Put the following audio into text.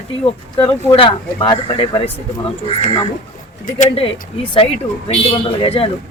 ప్రతి ఒక్కరూ కూడా బాధపడే పరిస్థితి మనం చూస్తున్నాము. ఎందుకంటే ఈ సైటు 200 గజాలు.